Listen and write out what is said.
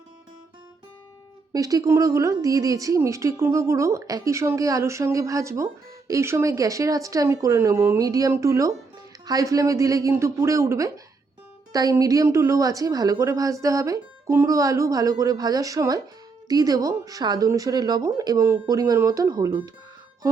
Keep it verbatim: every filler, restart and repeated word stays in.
মিষ্টি কুমড়োগুলো দিয়ে দিয়েছি। মিষ্টি কুমড়োগুলো একই সঙ্গে আলুর সঙ্গে ভাজবো। এই সময় গ্যাসের আঁচটা আমি করে নেব medium to low. High ফ্লেমে দিলে কিন্তু পুড়ে উঠবে, তাই medium to low আছে ভালো করে ভাজতে হবে। কুমড়ো আলু ভালো করে ভাজার সময় দিয়ে দেবো স্বাদ অনুসারে লবণ এবং পরিমাণ মতন হলুদ।